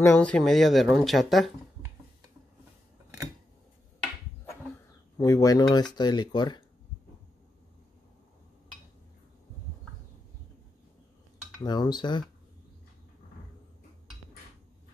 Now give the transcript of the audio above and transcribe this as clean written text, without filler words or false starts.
Una onza y media de ron chata. Muy bueno este licor. Una onza.